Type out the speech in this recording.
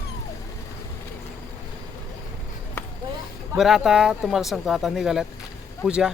बरं, आता तुम्हाला सांगतो, आता निघाल्यात पूजा.